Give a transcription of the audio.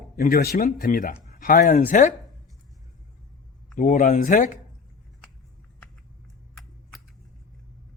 연결하시면 됩니다. 하얀색, 노란색,